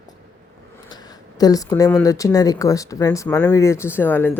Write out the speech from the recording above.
తెలుసుకునే ముందు చిన్న రిక్వెస్ట్ ఫ్రెండ్స్, మన వీడియో చూసే వాళ్ళు.